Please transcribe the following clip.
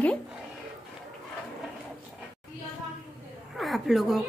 आप लोगों।